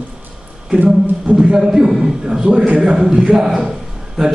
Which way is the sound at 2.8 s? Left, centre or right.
Centre.